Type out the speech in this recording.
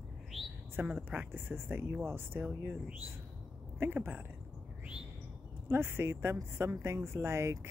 Some of the practices that you all still use. Think about it. Let's see, some things like